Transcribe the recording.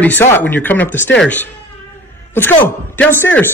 Saw it when you're coming up the stairs. Let's go downstairs.